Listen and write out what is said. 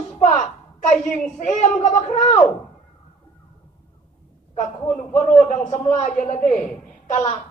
Riewspah, ka ïing syiem kaba khraw. Ka khun u Pharaoh dang samla ïa lade, ka la